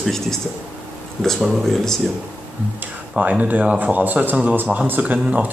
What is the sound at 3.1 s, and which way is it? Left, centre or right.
Speech, right.